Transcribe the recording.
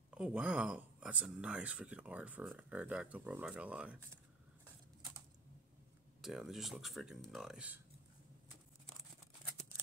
Oh, wow. That's a nice freaking art for Aerodactyl, bro. I'm not gonna lie. Damn, this just looks freaking nice.